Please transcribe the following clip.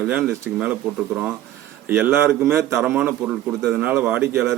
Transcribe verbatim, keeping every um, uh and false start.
கல்யாண லிஸ்ட்டுக்கு மேலே போட்டிருக்கிறோம். எல்லாருக்குமே தரமான பொருள் கொடுத்ததுனால வாடிக்கையாளர்.